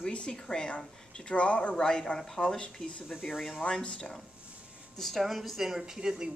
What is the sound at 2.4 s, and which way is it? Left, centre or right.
Speech, left.